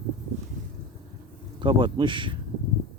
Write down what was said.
Kapatmış.